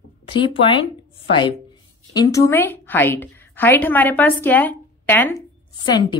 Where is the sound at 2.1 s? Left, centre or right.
Centre.